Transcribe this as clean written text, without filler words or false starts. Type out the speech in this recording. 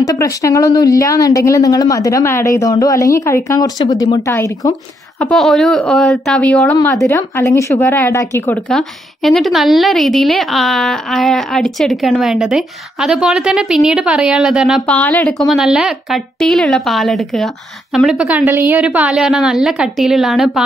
അങ്ങനത്തെ പ്രശ്നങ്ങളൊന്നും ഇല്ല എന്നുണ്ടെങ്കിൽ നിങ്ങൾ മധുരം ആഡ് ചെയ്തുകൊണ്ടോ അല്ലെങ്കിൽ കഴിക്കാൻ കുറച്ച് ബുദ്ധിമുട്ടായിരിക്കും. അപ്പോൾ ഒരു തവിയോളം മധുരം അല്ലെങ്കിൽ ഷുഗർ ആഡാക്കി കൊടുക്കുക. എന്നിട്ട് നല്ല രീതിയിൽ അടിച്ചെടുക്കുകയാണ് വേണ്ടത്. അതുപോലെ തന്നെ പിന്നീട് പറയാനുള്ളത് പറഞ്ഞാൽ പാലെടുക്കുമ്പോൾ നല്ല കട്ടിയിലുള്ള പാലെടുക്കുക. നമ്മളിപ്പോൾ കണ്ടല്ലോ ഈ ഒരു പാല് പറഞ്ഞാൽ നല്ല കട്ടിയിലുള്ളതാണ്.